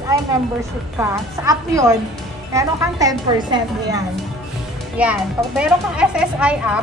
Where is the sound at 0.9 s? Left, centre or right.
Centre.